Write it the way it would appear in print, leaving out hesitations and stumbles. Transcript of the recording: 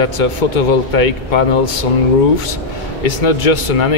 That photovoltaic panels on roofs is not just an